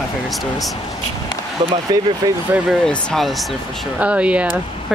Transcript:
My favorite stores. But my favorite, favorite, favorite is Hollister for sure. Oh yeah, for